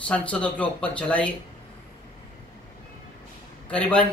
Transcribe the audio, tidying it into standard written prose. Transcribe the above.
सांसदों के ऊपर चलाई। करीबन।